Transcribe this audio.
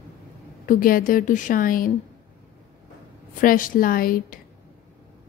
Together to shine, fresh light.